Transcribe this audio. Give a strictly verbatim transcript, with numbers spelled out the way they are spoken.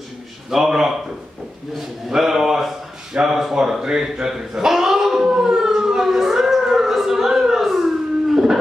Dobro. Gledamo vas. Jako sporo. Tri, četiri, sad. Čuvajte se, čuvajte se, molim vas.